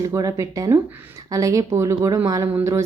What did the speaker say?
కూడా పెట్టాను. అలాగే పూలు కూడా మాల ముందు రోజు.